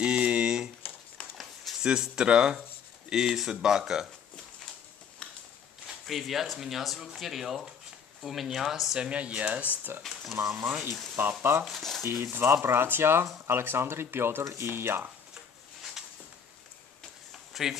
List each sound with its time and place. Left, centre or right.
0.0 s a sound: right
1.8 s speech: centre
5.2 s a sound: centre
6.0 s speech: centre
8.9 s speech: right
9.9 s speech: right
11.6 s speech: centre
12.0 s speech: right
14.4 s speech: right
14.7 s speech: right
17.3 s a sound: centre